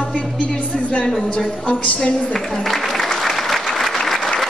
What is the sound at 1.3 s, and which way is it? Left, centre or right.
Speech, left.